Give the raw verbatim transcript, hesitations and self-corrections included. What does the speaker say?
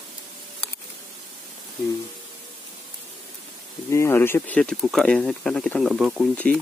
Hmm. Ini harusnya bisa dibuka ya, tapi karena kita nggak bawa kunci.